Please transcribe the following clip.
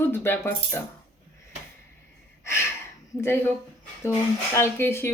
ব্যাপারটা। যাই হোক, তো কালকে।